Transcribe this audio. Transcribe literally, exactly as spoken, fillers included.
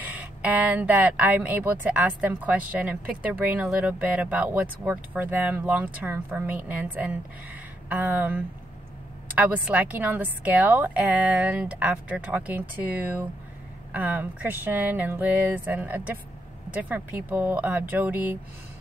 And that I'm able to ask them questions and pick their brain a little bit about what's worked for them long-term for maintenance. And um, I was slacking on the scale, and after talking to um, Christian and Liz and a diff- different people, uh, Jody,